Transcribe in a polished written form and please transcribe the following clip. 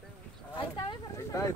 Ahí está, Fernanda. Ahí está.